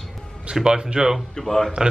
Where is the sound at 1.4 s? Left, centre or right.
Centre.